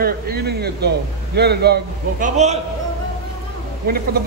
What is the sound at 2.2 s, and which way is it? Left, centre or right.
Speech, right.